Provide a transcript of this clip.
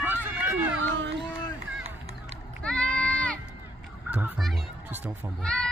Come on. Don't fumble. Just don't fumble.